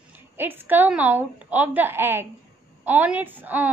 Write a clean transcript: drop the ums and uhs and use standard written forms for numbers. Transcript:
It's come out of the egg on its own.